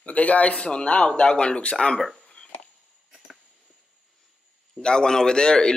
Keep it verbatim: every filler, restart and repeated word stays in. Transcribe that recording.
Okay guys, so now that one looks amber. That one over there, it